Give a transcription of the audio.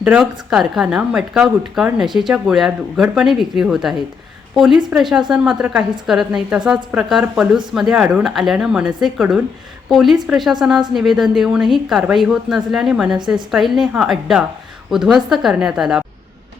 Drugs कारखाना, मटका, गुटखा, नशेच्या गोळ्या उघडपणे विक्री होत आहेत. पोलीस प्रशासन मात्र काहीच करत नाही. तसाच प्रकार पलूसमध्ये आढळून आल्यानं मनसेकडून पोलीस प्रशासनास निवेदन देऊनही कारवाई होत नसल्याने मनसे स्टाईलने हा अड्डा उद्ध्वस्त करण्यात आला.